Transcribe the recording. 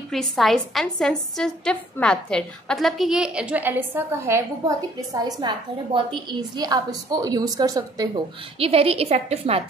Precise and sensitive method, मतलब कि ये जो एलिसा का है वो बहुत ही प्रिसाइज मेथड है, बहुत ही ईजिली आप इसको यूज़ कर सकते हो। ये very effective method.